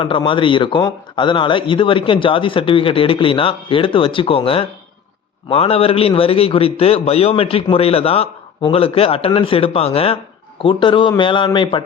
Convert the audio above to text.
பண்ணுற மாதிரி இருக்கும். அதனால் இது வரைக்கும் ஜாதி சர்டிஃபிகேட் எடுக்கலைன்னா எடுத்து வச்சுக்கோங்க. மாணவர்களின் வருகை குறித்து பயோமெட்ரிக் முறையில் தான் உங்களுக்கு அட்டண்டன்ஸ் எடுப்பாங்க. கூட்டுறவு மேலாண்மை.